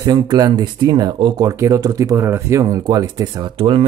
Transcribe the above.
Clandestina o cualquier otro tipo de relación en el cual estés actualmente.